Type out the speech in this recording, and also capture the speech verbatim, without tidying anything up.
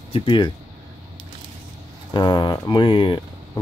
Теперь э, мы.